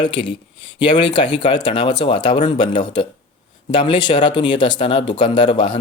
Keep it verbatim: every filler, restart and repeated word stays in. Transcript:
केली. यावेळी काही काळ तणावाचं वातावरण बनलं होतं. दामले शहरातून येत असताना दुकानदार वाहन.